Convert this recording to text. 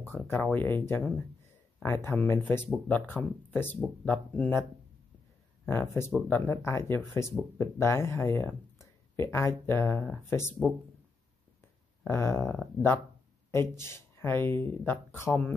ខាងក្រោយអីអញ្ចឹងណាអាចថាមិន facebook.com facebook.net facebook.net អាចជា Facebook ពិតដែរហើយវាអាច Facebook .h ហើយ .com។